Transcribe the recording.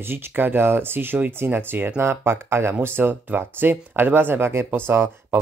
Žička dal Síšovici na 3-1, pak Adam Musil 2-3 a do prázdné branky poslal.